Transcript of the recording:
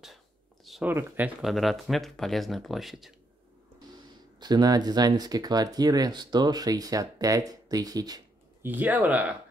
45 квадратных метров полезная площадь. Цена дизайнерской квартиры 165 тысяч евро.